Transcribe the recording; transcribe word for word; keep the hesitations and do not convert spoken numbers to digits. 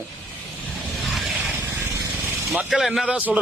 மக்களை என்னதான் சொல்றது?